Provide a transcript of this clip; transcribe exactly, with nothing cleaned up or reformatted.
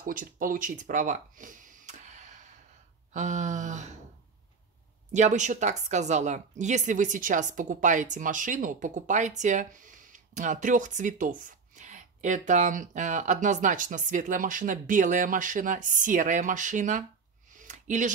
Хочет получить права. А, я бы еще так сказала, если вы сейчас покупаете машину, покупайте а, трех цветов. Это а, однозначно светлая машина, белая машина, серая машина. Или же